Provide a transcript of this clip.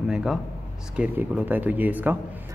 Omega square के equal होता है। तो ये इसका।